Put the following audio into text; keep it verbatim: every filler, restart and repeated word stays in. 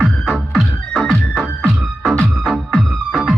(no speech)